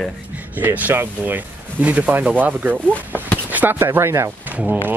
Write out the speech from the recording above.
Yeah, Shark Boy. You need to find the lava girl. Stop that right now.